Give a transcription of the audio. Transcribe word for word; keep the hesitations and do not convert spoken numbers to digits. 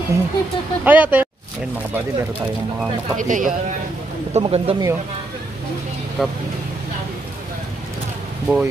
Ay, ate. Ayan mga buddy, meron tayong mga ano, cup dito. Ito yun. Ito maganda mi oh. Cup. Boy.